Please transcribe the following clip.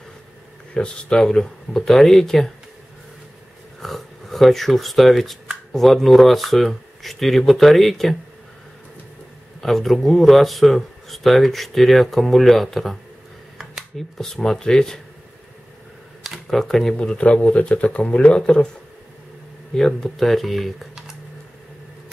Сейчас вставлю батарейки. Хочу вставить в одну рацию 4 батарейки, а в другую рацию вставить 4 аккумулятора. И посмотреть, как они будут работать от аккумуляторов и от батареек.